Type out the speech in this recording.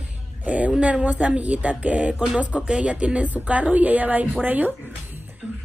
Una hermosa amiguita que conozco que ella tiene su carro y ella va a ir por ellos.